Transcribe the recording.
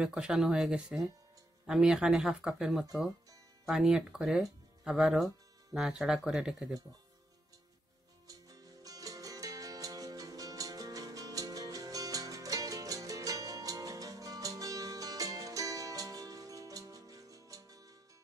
কষানো হয়ে গেছে। আমি এখানে হাফ কাপের মতো পানি অ্যাড করে আবারও নাড়াচাড়া করে রেখে দেব।